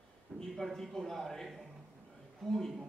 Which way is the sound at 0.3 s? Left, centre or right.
Right.